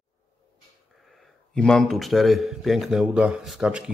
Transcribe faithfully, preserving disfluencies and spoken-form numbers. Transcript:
I mam tu cztery piękne uda z kaczki.